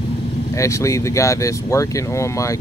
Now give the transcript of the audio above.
Actually, the guy that's working on my